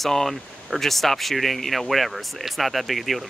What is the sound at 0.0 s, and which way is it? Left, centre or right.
Speech, centre.